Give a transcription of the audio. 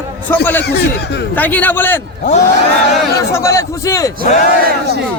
সকলে খুশি, তাই কি না বলেন? সকলে খুশি।